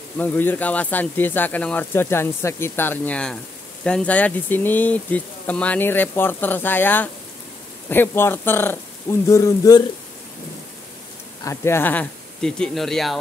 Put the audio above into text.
Mengguyur kawasan Desa Kenongorejo dan sekitarnya. Dan saya di sini ditemani reporter saya, reporter undur-undur, ada Didik Nuryawan.